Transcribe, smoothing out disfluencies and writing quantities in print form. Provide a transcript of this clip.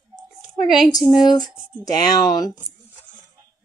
We're going to move down.